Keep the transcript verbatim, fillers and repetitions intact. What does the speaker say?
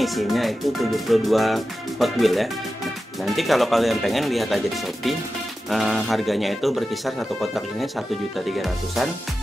Isinya itu tujuh puluh dua Hot Wheel ya. Nah, nanti kalau kalian pengen lihat aja di Shopee, eh, harganya itu berkisar satu kotak ini satu juta tiga ratusan.